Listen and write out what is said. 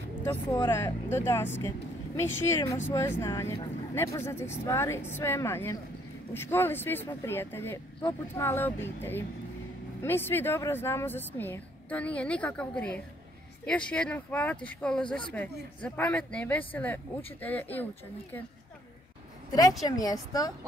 Do fora, do daske. Mi širimo svoje znanje. Nepoznatih stvari sve je manje. U školi svi smo prijatelji, poput male obitelji. Mi svi dobro znamo za smijeh. To nije nikakav grijeh. Još jednom hvala ti, školo, za sve, za pametne i vesele učitelje i učenike. Treće mjesto.